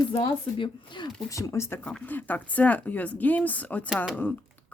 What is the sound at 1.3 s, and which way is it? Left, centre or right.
Speech, left.